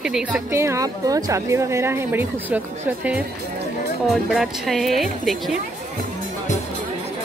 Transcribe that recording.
देख सकते हैं आप, चादरें वगैरह हैं, बड़ी खूबसूरत खूबसूरत है और बड़ा अच्छा है। देखिए।